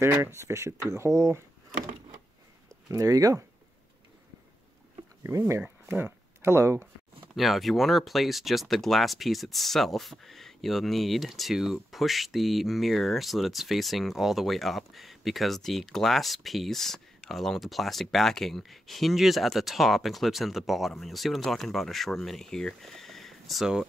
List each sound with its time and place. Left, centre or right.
0.1 s speech: right
2.9 s speech: right
5.9 s a sound: right
7.3 s speech: centre